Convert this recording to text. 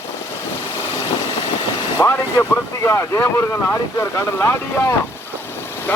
மாணிக்க பிரத்திகா ஜெயமுருகன் ஆரிக்கர் கடல் லாடியா.